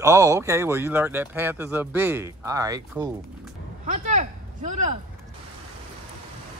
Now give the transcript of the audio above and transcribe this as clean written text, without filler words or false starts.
Oh, okay. Well, you learned that panthers are big. All right, cool. Hunter, Judah.